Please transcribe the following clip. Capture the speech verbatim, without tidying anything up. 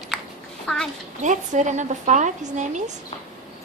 Five. That's it. And number five, his name is?